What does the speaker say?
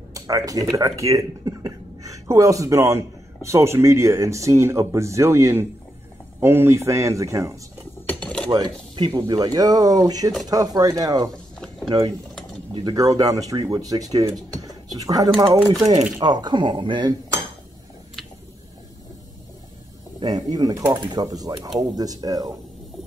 I kid, I kid. Who else has been on social media and seen a bazillion OnlyFans accounts? Like, people be like, yo, shit's tough right now. You know, the girl down the street with 6 kids, subscribe to my OnlyFans. Oh, come on, man. Damn, even the coffee cup is like, hold this L.